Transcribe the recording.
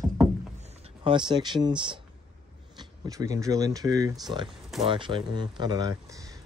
High sections, which we can drill into. It's like, well, actually, I don't know.